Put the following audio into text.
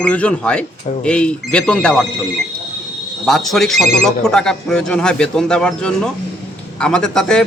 প্রয়োজন হয় এই বেতন দেওয়ার জন্য। বাৎসরিক শত লক্ষ টাকা প্রয়োজন হয় বেতন দেওয়ার জন্য। আমাদের তাতে।